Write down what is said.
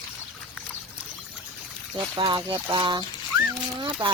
เกลือปลา เกลือปลา ปลา